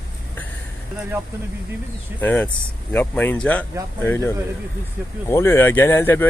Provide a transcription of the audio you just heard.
Neler yaptığını bildiğimiz için Evet, yapmayınca öyle oluyor. Böyle bir hırs yapıyorsun. Oluyor ya genelde böyle.